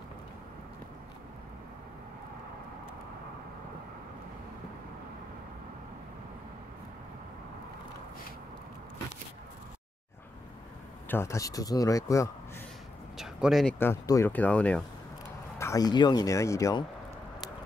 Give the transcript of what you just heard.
자, 다시 두 손으로 했고요. 자, 꺼내니까 또 이렇게 나오네요. 다 일형이네요, 일형.